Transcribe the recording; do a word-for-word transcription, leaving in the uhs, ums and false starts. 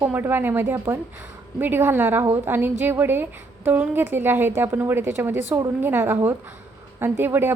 कोमट पाण्यामध्ये आपण मीठ घालणार आहोत आणि जे वडे तळून घेतलेले आहे ते आपण वडे त्याच्यामध्ये सोडून घेणार आहोत आणि ते वडे.